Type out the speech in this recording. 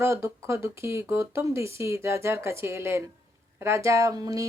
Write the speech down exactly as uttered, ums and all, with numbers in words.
দুঃখ দুঃখী গৌতম ঋষি রাজার কাছে এলেন। রাজা মুনি।